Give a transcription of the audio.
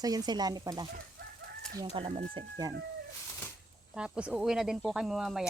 So yun si Lani pala. Yung kalamansi. Yan. Tapos uuwi na din po kami mamaya.